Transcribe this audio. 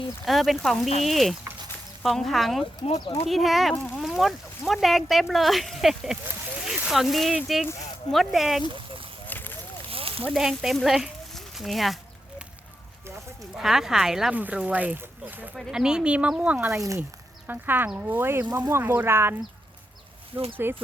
เออ เป็นของดี ของขลัง ที่แท้ มดแดงเต็มเลย ของดีจริง มดแดง มดแดงเต็มเลย นี่ค่ะ ค้าขายร่ำรวย อันนี้มีมะม่วงอะไรนี่ ข้างๆ โอ้ย มะม่วงโบราณ ลูกส